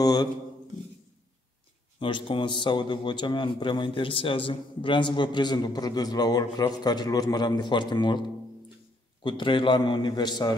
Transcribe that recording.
Nu știu cum o să se audă vocea mea, nu prea mă interesează. Vreau să vă prezint un produs la Wolfcraft care îl urmăream de foarte mult, cu trei lame universale.